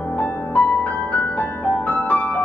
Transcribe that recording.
(no speech)